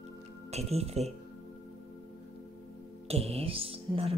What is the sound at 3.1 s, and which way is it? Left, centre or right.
Speech, right.